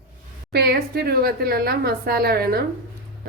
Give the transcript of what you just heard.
Paste രൂപത്തിലുള്ള മസാല വേണം.